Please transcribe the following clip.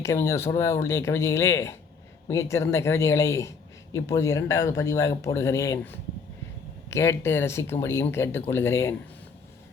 கவிஞர் சுரதா அவருடைய கவிதைகளே மிகச்சிறந்த கவிதைகளை இப்பொழுது இரண்டாவது பதிவாக போடுகிறேன். கேட்டு ரசிக்கும்படியும் கேட்டுக்கொள்கிறேன்.